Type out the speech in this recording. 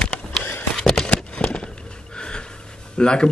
Like a